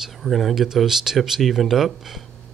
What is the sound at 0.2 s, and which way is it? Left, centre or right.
Speech, centre.